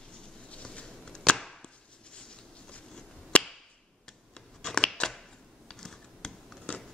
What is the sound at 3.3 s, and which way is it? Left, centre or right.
Whip, left.